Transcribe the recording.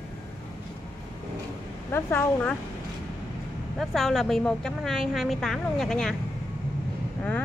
Lớp sâu nữa. Lớp sau là 11.2 28 luôn nha cả nhà. Đó.